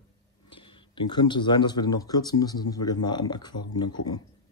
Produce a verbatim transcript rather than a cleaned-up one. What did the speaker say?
Den könnte sein, dass wir den noch kürzen müssen. Das müssen wir gleich mal am Aquarium dann gucken.